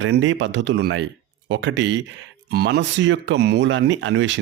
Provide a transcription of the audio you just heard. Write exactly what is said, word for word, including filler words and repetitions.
రెండే పద్ధతులున్నాయి. ఒకటి, మనస్సు యొక్క మూలాన్ని అన్వేషించడం.